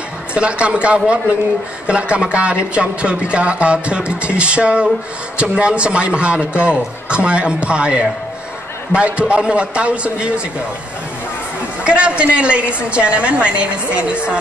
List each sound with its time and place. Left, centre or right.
0.3 s speech: right
11.8 s speech: right